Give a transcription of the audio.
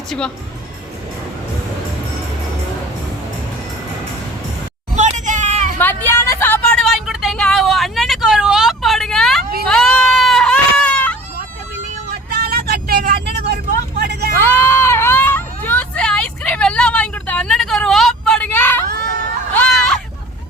சிவா. மத்தியான சாப்பாடு வாங்கி கொடுத்தேங்க. அண்ணனுக்கு ஒரு ஓ போடுங்க. மொத்த பில்லையும் ஒத்தாளா கட்டுங்க. அண்ணனுக்கு ஒரு போ போடுங்க. Juice, ice cream எல்லாம் வாங்கி கொடுத்தேன். அண்ணனுக்கு ஒரு ஓ போடுங்க.